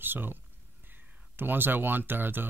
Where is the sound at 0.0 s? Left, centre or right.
Right.